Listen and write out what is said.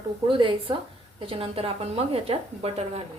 उकळू द्यायचं. त्याच्यानंतर आपण मग ह्याच्यात बटर घालूया.